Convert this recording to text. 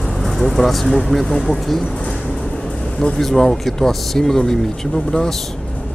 O braço movimentou um pouquinho. No visual aqui estou acima do limite do braço.